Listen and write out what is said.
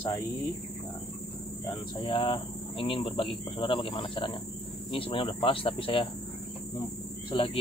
Nah, dan saya ingin berbagi kepada saudara bagaimana caranya. Ini sebenarnya udah pas, tapi saya selagi